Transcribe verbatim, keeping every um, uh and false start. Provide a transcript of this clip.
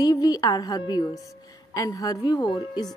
Are herbivores and herbivore is.